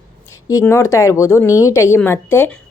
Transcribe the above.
ಈಗ ನೋಡ್ತಾ ಇರ್ಬೋದು, ನೀಟಾಗಿ ಮತ್ತೆ.